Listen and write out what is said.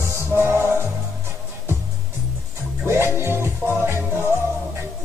Smile when you fall in love.